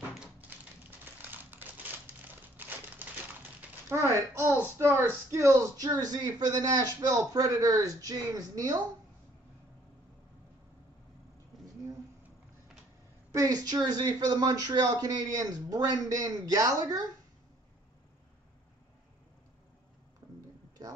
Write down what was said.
All right, All-Star Skills jersey for the Nashville Predators, James Neal. Base jersey for the Montreal Canadiens, Brendan Gallagher.